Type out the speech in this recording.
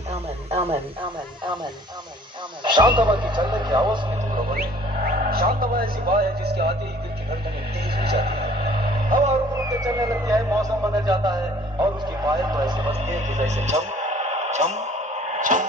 Amen, amen, amen, amen, amen, amen. Shantaba की चलने की आवाज सुनी तुम लोगों ने। शांताबा ऐसी बात है जिसके आते ही दिल की धड़कनें तेज हो जाती है, हवा रुक रुक के चलने लगती है, मौसम बदल जाता है और उसकी पायल तो ऐसी बजती है कि जैसे छम छम छम।